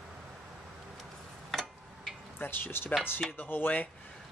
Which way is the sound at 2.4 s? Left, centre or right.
Left.